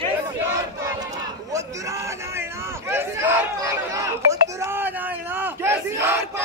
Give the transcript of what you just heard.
వద్దురా నాయనా, వద్దురా నాయనా.